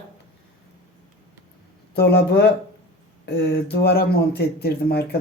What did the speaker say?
Dolabı duvara monte ettirdim arkadaşlar.